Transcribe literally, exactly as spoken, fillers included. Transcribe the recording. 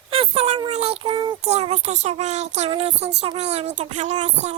আসসালামু আলাইকুম, কি অবস্থা সবার, কেমন আছেন সবাই? আমি তো ভালো আছি।